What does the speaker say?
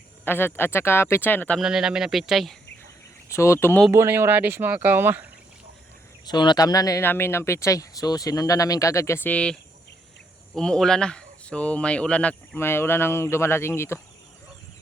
At saka pechay, natamnan na namin ng pechay. So tumubo na yung radish, mga kauma. So natamnan na namin ng pechay. So sinundan namin kagad kasi umuulan na. So may ulan nang dumalating dito.